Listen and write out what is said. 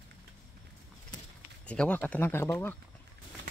Sigawak at tanang karabawak.